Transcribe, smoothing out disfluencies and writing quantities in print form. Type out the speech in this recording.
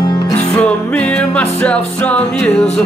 It's from me and myself some years.